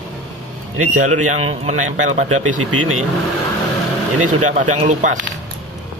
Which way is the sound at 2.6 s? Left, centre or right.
Right.